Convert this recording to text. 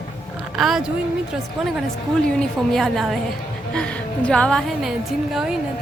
આ જોઈને મિત્રો, કોને કોને સ્કૂલ યુનિફોર્મ યાદ આવે? જો આવા હે ને જીનગા હોય ને.